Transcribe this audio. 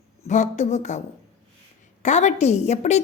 భోక్తవు కావు. కాబట్టి ఎప్పుడైతే